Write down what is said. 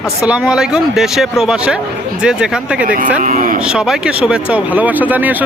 আসসালামু আলাইকুম। দেশে প্রবাসে যে যেখান থেকে দেখছেন সবাইকে শুভেচ্ছা ও ভালোবাসা জানিয়ে।